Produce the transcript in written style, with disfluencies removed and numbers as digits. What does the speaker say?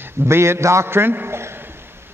Be it doctrine.